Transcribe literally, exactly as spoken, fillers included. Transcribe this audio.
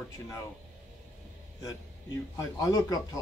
You know that you, I, I look up to.